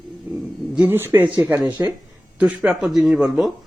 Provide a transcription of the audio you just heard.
জিনিস পেয়েছি এখানে এসে, দুষ্প্রাপ্য জিনিস বলবো।